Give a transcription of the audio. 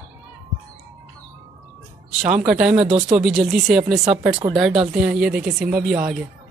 शाम का टाइम है दोस्तों, अभी जल्दी से अपने सब पेट्स को डाइट डालते हैं। ये देखिए सिम्बा भी आ गया।